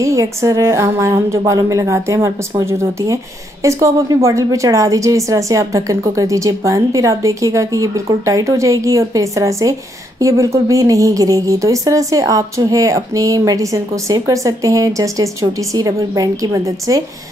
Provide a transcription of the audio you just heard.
ये अक्सर हम जो बालों में लगाते हैं हमारे पास मौजूद होती हैं। इसको आप अपनी बॉटल पे चढ़ा दीजिए, इस तरह से आप ढक्कन को कर दीजिए बंद। फिर आप देखिएगा कि ये बिल्कुल टाइट हो जाएगी और फिर इस तरह से ये बिल्कुल भी नहीं गिरेगी। तो इस तरह से आप जो है अपनी मेडिसिन को सेव कर सकते हैं जस्ट इस छोटी सी रबर बैंड की मदद से।